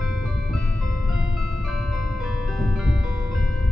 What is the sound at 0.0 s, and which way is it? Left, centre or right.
Music, left.